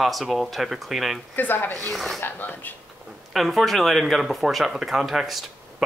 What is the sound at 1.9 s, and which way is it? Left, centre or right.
Speech, centre.